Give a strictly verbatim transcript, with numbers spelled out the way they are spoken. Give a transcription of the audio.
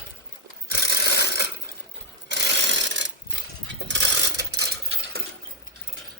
(no speech)